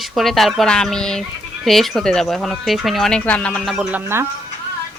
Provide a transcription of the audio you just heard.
করে তারপর আমি ফ্রেশ হতে যাবো। এখনও ফ্রেশ হয়নি, অনেক রান্না বান্না বললাম না।